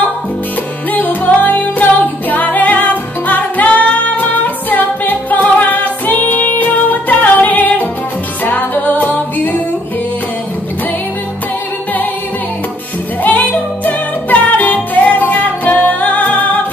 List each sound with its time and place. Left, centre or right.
0.9 s music: left
13.2 s music: left